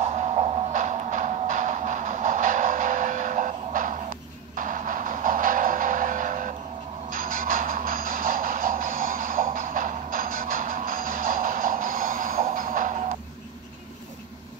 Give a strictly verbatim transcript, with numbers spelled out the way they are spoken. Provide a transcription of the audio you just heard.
(no speech)